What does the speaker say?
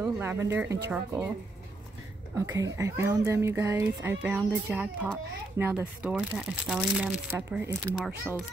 Lavender and charcoal. Okay, I found them, you guys. I found the jackpot. Now the store that is selling them separate is Marshall's.